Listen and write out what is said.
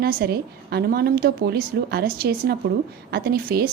సరే అనుమానంతో పోలీసులు అరెస్ట్ చేసినప్పుడు అతని ఫేస్.